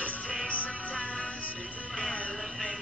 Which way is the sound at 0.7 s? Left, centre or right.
Left.